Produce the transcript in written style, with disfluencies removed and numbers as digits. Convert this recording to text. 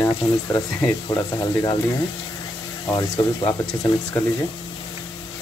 यहाँ पर हम इस तरह से थोड़ा सा हल्दी डाल दिए हैं और इसको भी आप अच्छे से मिक्स कर लीजिए।